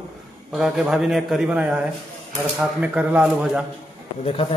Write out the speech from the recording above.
पका के भाभी ने एक करी बनाया है और साथ में करेला आलू भजा। तो देखा।